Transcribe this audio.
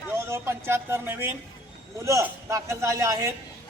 जवळजवळ 75 नवीन मुलं दाखल झाले आहेत.